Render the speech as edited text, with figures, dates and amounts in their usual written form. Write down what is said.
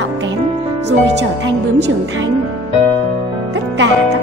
Kén rồi trở thành bướm trưởng thành. Tất cả các.